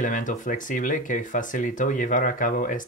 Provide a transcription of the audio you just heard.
Elemento flexible que facilitó llevar a cabo.